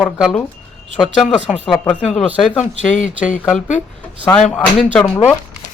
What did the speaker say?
వర్గాలు, స్వచ్ఛంద సంస్థల ప్రతినిధులు సైతం చేయి చేయి కలిపి సాయం అందించడంలో.